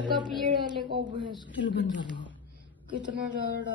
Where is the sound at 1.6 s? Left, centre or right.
Left.